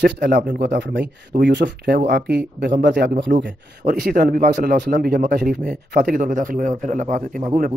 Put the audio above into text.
सिफ़त अल्लाह आपने उनको अता फरमाई, तो वो यूसुफ जो है वो आपकी पैगंबर थे, आपकी मखलूक हैं। और इसी तरह नबी पाक सल्लल्लाहु अलैहि वसल्लम भी जब मक्का शरीफ में फ़ातेह के तौर पर दाखिल हुए और फिर अल्लाह पाक के महबूब ने।